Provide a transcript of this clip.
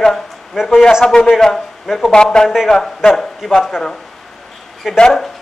मेरे को ये ऐसा बोलेगा, मेरे को बाप डांटेगा, डर की बात कर रहा हूं कि डर।